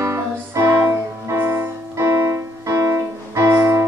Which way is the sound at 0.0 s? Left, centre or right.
Right.